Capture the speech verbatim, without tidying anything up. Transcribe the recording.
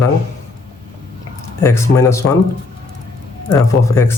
X minus one f of x.